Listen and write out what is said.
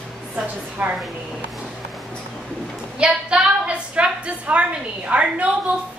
Such is harmony. Yet thou hast struck disharmony, our noble